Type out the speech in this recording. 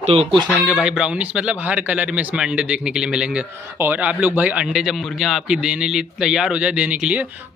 तो कुछ होंगे भाई ब्राउनिश, मतलब हर कलर में इसमें अंडे देखने के लिए मिलेंगे। और आप लोग भाई अंडे जब मुर्गियां आपकी देने लिए तैयार हो जाए देने के लिए,